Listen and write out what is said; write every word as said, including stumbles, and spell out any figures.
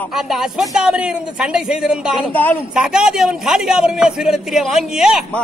அந்த அஸ்வத்தாமனே இருந்து சண்டை செய்திருந்தாலும் சகாதேவன் காளிகா பரமேஸ்வரிடத்திலே வாங்கிய.